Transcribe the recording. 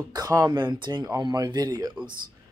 Commenting on my videos.